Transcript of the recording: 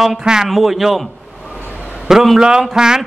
ងឋានមួយញោម រំលងឋាន។